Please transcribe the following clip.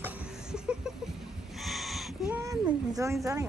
Yan, zoling-zoling.